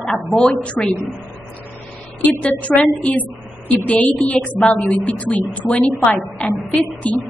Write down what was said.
Avoid trading. If the ADX value is between 25 and 50,